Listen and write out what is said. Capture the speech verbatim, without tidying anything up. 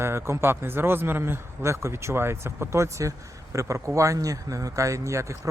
Компактний за розмірами, легко відчувається в потоці, при паркуванні, не виникає ніяких проблем.